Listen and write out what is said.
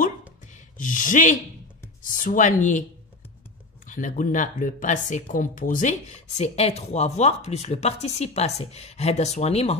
J'ai soigné. احنا قلنا le passé composé, c'est être ou avoir plus le participe passé. هذا soigné.